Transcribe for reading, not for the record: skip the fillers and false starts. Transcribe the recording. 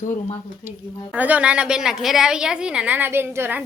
હવે જો નાના બેન ના ઘેરે આવી ગયા છે ને, નાના બેન જો.